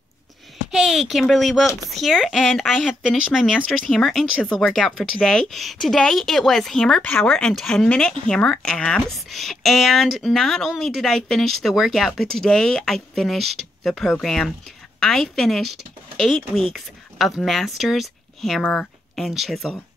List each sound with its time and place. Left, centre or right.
0.7 s speech: centre
4.0 s speech: centre
5.2 s speech: centre
9.3 s speech: centre
17.7 s speech: centre
19.1 s speech: centre